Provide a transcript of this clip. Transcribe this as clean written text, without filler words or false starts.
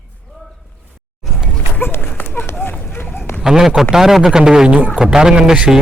അങ്ങനെ കൊട്ടാരമൊക്കെ കണ്ടു കഴിഞ്ഞു. കൊട്ടാരം കണ്ട.